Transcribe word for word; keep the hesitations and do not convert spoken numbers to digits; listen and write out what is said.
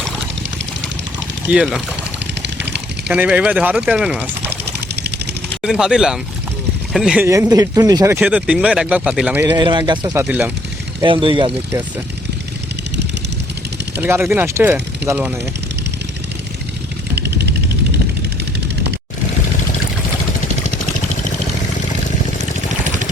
কি হলো কেন এবার এবার ভারত পারবেন মাছ? সেদিন ফাতিলাম এনতে একটু নিশানে খেয়ে তো তিন ভাগের এক ভাগ ফাতিলাম, এরকম এক গাছটা ফাতিলাম, এরকম দুই গাছ দেখতে আসছে। তাহলে আরেকদিন আসছে জাল বানায়।